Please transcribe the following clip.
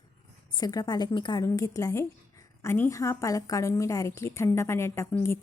सगळा पालक मी काढून घेतला आहे आणि हा पालक काढून मी डायरेक्टली थंड पाण्यात टाकून घेते.